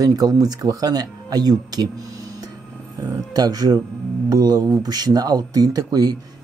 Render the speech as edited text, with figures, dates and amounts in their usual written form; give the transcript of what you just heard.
Калмыцкого хана Аюки. Также было выпущено алтын, такой.